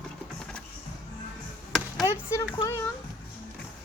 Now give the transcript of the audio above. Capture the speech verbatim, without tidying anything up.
Hepsini koyun.